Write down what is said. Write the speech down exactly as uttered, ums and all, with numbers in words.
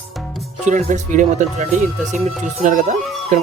చూడండి friends, video మొత్తం చూడండి. ఇంతసేపు మీరు చూస్తున్నారు కదా ఇక్కడ.